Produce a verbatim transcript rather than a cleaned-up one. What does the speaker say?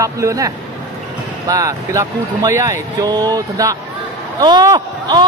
ប់លឿនណាស់បាទ កីឡាគូថ្មីហើយចូលថ្នាក់អូអូ។